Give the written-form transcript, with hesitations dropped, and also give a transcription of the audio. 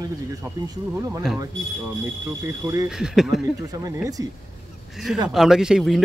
Shopping শুরু হলো, মানে আমরা কি মেট্রোতে করে আমরা মেট্রোর সামনে নেমেছি, সেটা আমরা কি সেই উইন্ডো।